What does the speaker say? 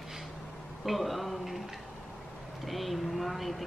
Oh, dang, mama, I ain't think.